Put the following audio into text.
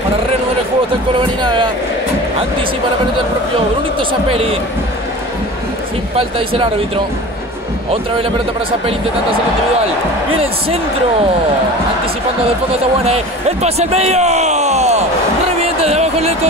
Para reanudar el juego está el Colo Barinaga. Anticipa la pelota del propio Brunito Zapelli. Sin falta, dice el árbitro. Otra vez la pelota para Zapelli intentando hacer el individual. Viene el centro. Anticipando del fondo está buena, ¿eh? El pase al medio. Revienta de abajo el eco.